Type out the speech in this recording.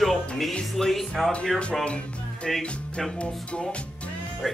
Measley out here from Pig Pimple School. Right.